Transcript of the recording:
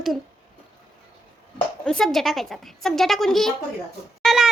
आणि सब्जा टाकायचा आता. सब्जा टाकून घे.